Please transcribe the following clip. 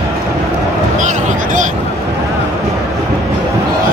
Come on, Ahanga, do it.